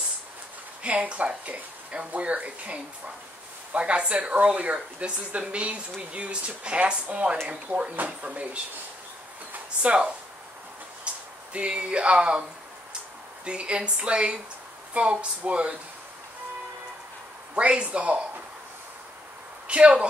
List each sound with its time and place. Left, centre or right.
0.8 s speech: right
9.5 s speech: right
11.1 s a sound: right
11.5 s speech: right
13.5 s speech: right
17.6 s speech: right
19.7 s speech: right